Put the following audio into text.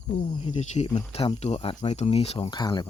โอ้ฮิตาชิมันทำตัวอัดไว้ตรงนี้สองข้างเลย